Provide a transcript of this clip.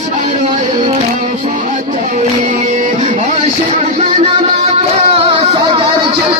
عاشق منم عباس اگر.